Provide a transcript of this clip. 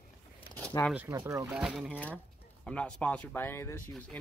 Now I'm just gonna throw a bag in here. I'm not sponsored by any of this. Use